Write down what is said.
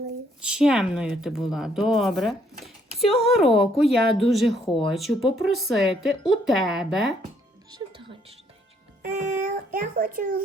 Чемною ти була, добре. Цього року я дуже хочу попросити у тебе. Що ти хочеш? Я хочу.